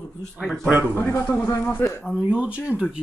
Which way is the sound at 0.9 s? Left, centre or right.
Left.